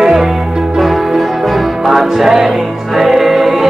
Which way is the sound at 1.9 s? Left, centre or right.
Centre.